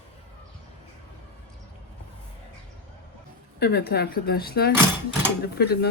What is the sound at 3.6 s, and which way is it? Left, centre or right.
Speech, left.